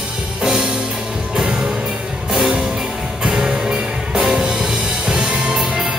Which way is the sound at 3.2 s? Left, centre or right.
Centre.